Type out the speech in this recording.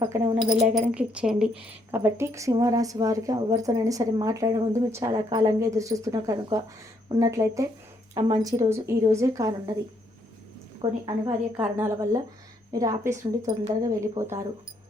పక్కనే ఉన్న bell icon click చేయండి. కాబట్టి సింహరాశి వారికి ఎవరితోనైనా సరే మాట్లాడే ముందు మీరు చాలా కాలంగా ఎదురు చూస్తున్న కనుక ఉన్నట్లయితే ఆ మంచి రోజు ఈ రోజే కానున్నది. కొన్ని అనివార్య కారణాల వల్ల మీరు ఆఫీస్ నుండి తొందరగా వెళ్ళిపోతారు.